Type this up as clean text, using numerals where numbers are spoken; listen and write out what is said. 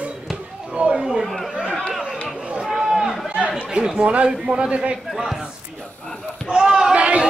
Utmana, utmana direkt. Nej!